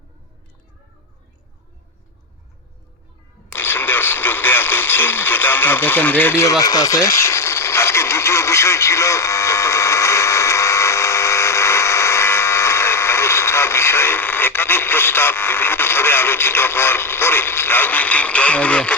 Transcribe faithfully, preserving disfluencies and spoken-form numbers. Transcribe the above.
দেওয়ার সুযোগ দেওয়া হয়েছে, যেটা আমরা দেখেন রেডিও বাজতাছে। আজকে দ্বিতীয় বিষয় ছিল ব্যবস্থা বিষয়ে একাধিক প্রস্তাব বিভিন্নভাবে আলোচিত হওয়ার পরে রাজনৈতিক দলগুলোর।